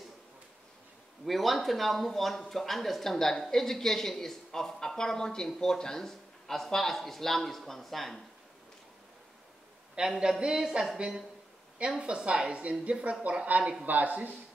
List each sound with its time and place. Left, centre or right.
1.2 s speech: centre
9.9 s speech: centre
12.0 s speech: centre